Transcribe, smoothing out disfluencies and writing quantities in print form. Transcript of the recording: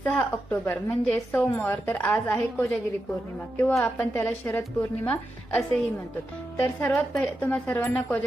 6 October म्हणजे सोमवार. तर आज आहे कोजागिरी पौर्णिमा किंवा आपण त्याला शरद पौर्णिमा असेही म्हणतो. तर सर्वात पहिले तुम्हा सर्वांना.